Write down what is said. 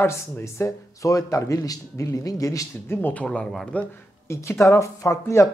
Karşısında ise Sovyetler Birliği'nin geliştirdiği motorlar vardı. İki taraf farklı.